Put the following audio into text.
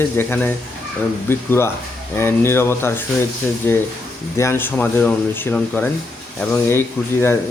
যেখানে ভিক্ষুরা নীরবতার সহিত যে ধ্যান সমাধির অনুশীলন করেন এবং এই কুটিরা।